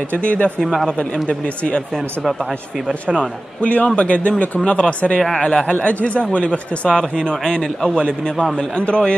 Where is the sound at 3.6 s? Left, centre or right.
Left.